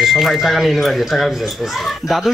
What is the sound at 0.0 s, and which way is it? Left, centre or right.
Speech, centre.